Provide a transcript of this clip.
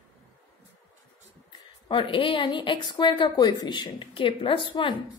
और a यानी x square का coefficient k plus 1।